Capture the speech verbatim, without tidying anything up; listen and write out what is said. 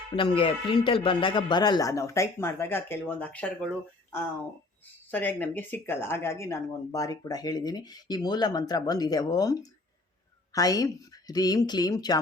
ನಮಗೆ ಪ್ರಿಂಟಲ್ಲಿ ಬಂದಾಗ ಬರಲ್ಲ, ನಾವು ಟೈಪ್ ಮಾಡಿದಾಗ ಕೆಲವೊಂದು ಅಕ್ಷರಗಳು ಸರಿಯಾಗಿ ನಮಗೆ ಸಿಕ್ಕಲ್ಲ. ಹಾಗಾಗಿ ನಾನು ಒಂದು ಬಾರಿ ಕೂಡ ಹೇಳಿದ್ದೀನಿ. ಈ ಮೂಲ ಮಂತ್ರ ಬಂದಿದೆ, ಓಂ ಐಂ ಹ್ರೀಂ ಕ್ಲೀಂ.